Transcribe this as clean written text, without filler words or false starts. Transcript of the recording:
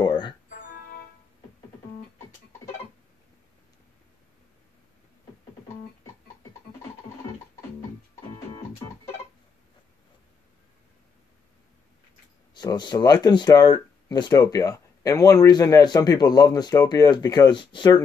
So select and start Nestopia. And one reason that some people love Nestopia is because certain